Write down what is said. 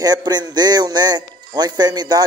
Repreendeu, né, uma enfermidade.